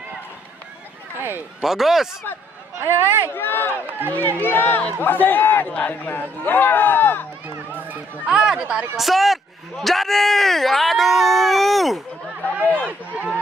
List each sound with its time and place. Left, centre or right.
1.6 s speech: centre
2.8 s speech: right
3.3 s speech: left
7.4 s run: right
8.3 s speech: centre
8.9 s speech: centre
12.4 s chatter: left
12.8 s speech: right